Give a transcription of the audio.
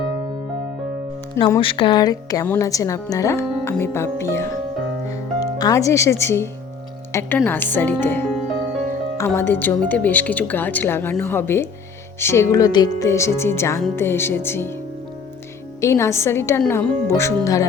নমস্কার, কেমন আছেন আপনারা? আমি পাপিয়া। আজ এসেছি একটা নার্সারিতে। আমাদের জমিতে বেশ কিছু গাছ লাগানো হবে, সেগুলো দেখতে এসেছি, জানতে এসেছি। এই নার্সারিটার নাম বসুন্ধরা।